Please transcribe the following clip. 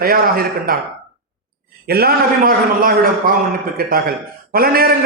தயாராக இருக்கின்றான். எல்லா நபிமார்களும் அல்லாஹ்விடம் பாவ மன்னிப்பு கேட்டார்கள். பல நேரங்கள்.